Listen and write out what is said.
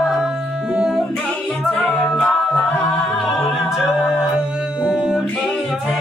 Ulithemba.